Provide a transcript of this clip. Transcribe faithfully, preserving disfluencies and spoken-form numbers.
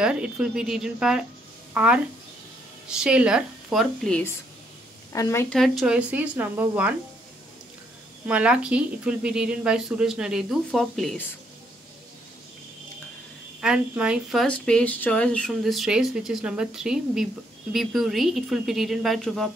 It will be ridden by R. Shaler for place. And my third choice is number one, Malaki. It will be ridden by Suraj Narredu for place. And my first base choice is from this race, which is number three, Biburi. It will be ridden by Trevor.